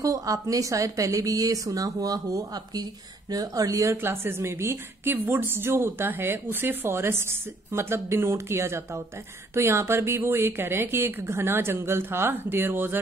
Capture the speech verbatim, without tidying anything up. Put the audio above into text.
को आपने शायद पहले भी ये सुना हुआ हो आपकी अर्लियर क्लासेस में भी कि वुड्स जो होता है उसे फॉरेस्ट मतलब डिनोट किया जाता होता है। तो यहाँ पर भी वो ये कह रहे हैं कि एक घना जंगल था, there was a.